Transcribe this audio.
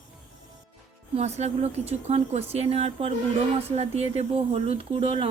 মশলাগুলো কিছুক্ষণ কষিয়ে নেওয়ার পর গুঁড়ো মশলা দিয়ে দেব, হলুদ গুঁড়ো,